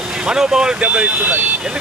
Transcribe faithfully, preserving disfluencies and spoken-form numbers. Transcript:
మనోభావాలు దెబ్బతీస్తున్నది. ఎందుకు?